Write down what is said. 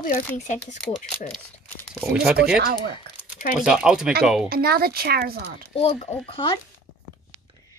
I'll be opening Centiskorch first. So what we try to get? Artwork. What's our ultimate goal? Another Charizard. Or card.